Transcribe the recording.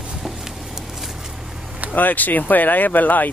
Oh, actually, wait, I have a light.